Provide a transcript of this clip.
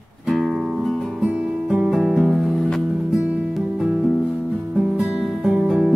(no speech)